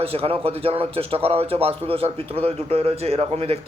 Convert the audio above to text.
সেখানেও ক্ষতি চালানোর চেষ্টা করা হয়েছে। বাস্তুদোষ আর পিতৃদোষ দুটোই রয়েছে, এরকমই দেখতে।